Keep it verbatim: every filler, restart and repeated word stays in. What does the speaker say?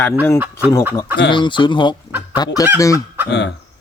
ารย์หนึ่งศูนย์หกเนาะ หนึ่งศูนย์หกกับเจ็ดหนึ่ง เออ